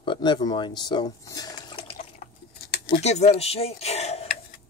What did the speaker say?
But never mind. So we'll give that a shake.